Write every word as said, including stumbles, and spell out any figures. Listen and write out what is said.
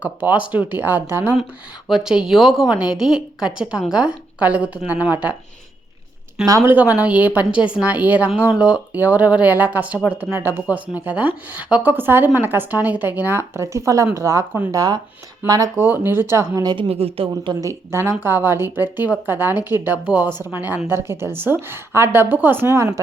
ఒక పాజిటివిటీ, ఆ ధనం వచ్చే యోగం అనేది ఖచ్చితంగా కలుగుతుందన్నమాట. మామూలుగా మనం ఏ పని చేసినా, ఏ రంగంలో ఎవరెవరు ఎలా కష్టపడుతున్నా డబ్బు కోసమే కదా. ఒక్కొక్కసారి మన కష్టానికి తగిన ప్రతిఫలం రాకుండా మనకు నిరుత్సాహం అనేది మిగులుతూ ఉంటుంది. ధనం కావాలి, ప్రతి ఒక్క దానికి డబ్బు అవసరమని అందరికీ తెలుసు. ఆ డబ్బు కోసమే మనం.